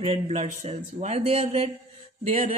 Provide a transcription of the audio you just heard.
Red blood cells. Why they are red? They are